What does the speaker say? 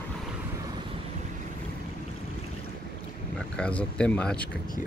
Uma casa temática aqui.